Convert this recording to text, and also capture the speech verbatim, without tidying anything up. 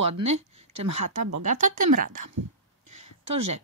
Głodny, czym chata bogata, tym rada. To rzekł.